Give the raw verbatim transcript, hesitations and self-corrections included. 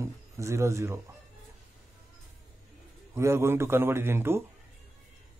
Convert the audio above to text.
Zero zero. We are going to convert it into.